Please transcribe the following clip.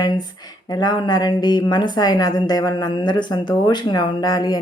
Friends, ఎలా ఉన్నారండి? మన సాయినాథుని దయవలన అందరూ సంతోషంగా ఉండాలి.